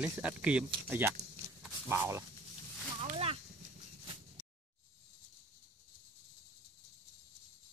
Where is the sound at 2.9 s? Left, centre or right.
Centre.